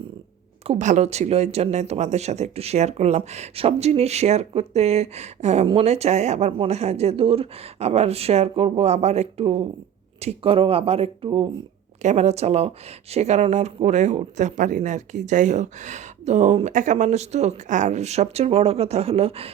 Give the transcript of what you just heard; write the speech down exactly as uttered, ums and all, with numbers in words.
খুব ভালো ছিল, এর জন্যে তোমাদের সাথে একটু শেয়ার করলাম। সব জিনিস শেয়ার করতে মনে চায়, আবার মনে হয় যে দূর আবার শেয়ার করব, আবার একটু ঠিক করো, আবার একটু ক্যামেরা চালাও, সে কারণে আর করে উঠতে পারি না আর কি। যাই হোক, তো একা মানুষ তো। আর সবচেয়ে বড় কথা হলো।